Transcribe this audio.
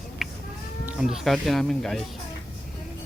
Ang diskarte namin, guys.